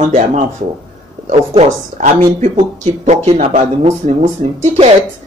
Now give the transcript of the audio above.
Their mouth. Of course, I mean, people keep talking about the Muslim-Muslim ticket.